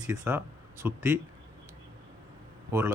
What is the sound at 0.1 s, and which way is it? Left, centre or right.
Speech, centre.